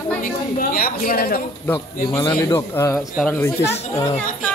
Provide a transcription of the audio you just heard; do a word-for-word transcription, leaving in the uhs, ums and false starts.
Gimana, Dok? Dok, gimana nih, Dok? Uh, sekarang Ricis uh,